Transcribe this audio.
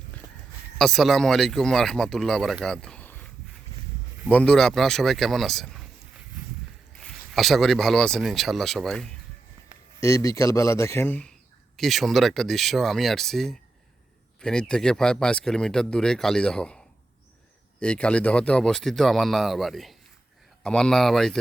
আসসালামু আলাইকুম রহমতুল্লাহ বারাকাত। বন্ধুরা, আপনারা সবাই কেমন আছেন? আশা করি ভালো আছেন ইনশাল্লাহ সবাই। এই বিকালবেলা দেখেন কি সুন্দর একটা দৃশ্য। আমি আসছি ফেনীর থেকে প্রায় 5 কিলোমিটার দূরে কালিদহ। এই কালিদহতে অবস্থিত আমার নানার বাড়ি। আমার নানার বাড়িতে।